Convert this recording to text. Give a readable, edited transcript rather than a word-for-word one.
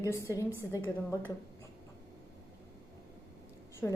Göstereyim, siz de görün bakın. Şöyle.